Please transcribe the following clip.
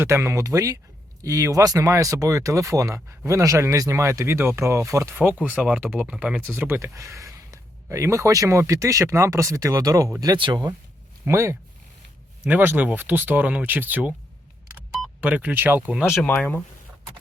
Темному дворі, і у вас немає з собою телефона. Ви, на жаль, не знімаєте відео про Ford Focus, а варто було б на пам'ять це зробити. І ми хочемо піти, щоб нам просвітило дорогу. Для цього ми, неважливо, в ту сторону чи в цю, переключалку нажимаємо.